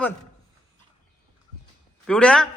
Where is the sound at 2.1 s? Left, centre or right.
Centre.